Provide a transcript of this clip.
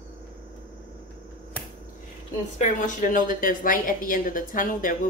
And Spirit wants you to know that there's light at the end of the tunnel. There will